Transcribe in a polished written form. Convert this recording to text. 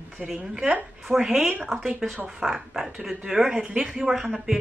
Drinken. Voorheen at ik best wel vaak buiten de deur. Het ligt heel erg aan de